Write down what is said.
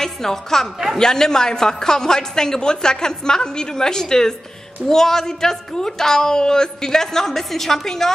Mais noch, komm. Ja, nimm einfach. Komm, heute ist dein Geburtstag, kannst machen, wie du möchtest. Wow, sieht das gut aus. Wie wär's noch ein bisschen Champignon?